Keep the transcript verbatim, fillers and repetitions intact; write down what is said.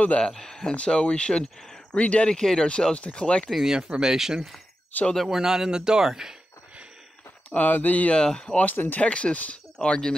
That. And so we should rededicate ourselves to collecting the information so that we're not in the dark. Uh, the uh, Austin, Texas argument.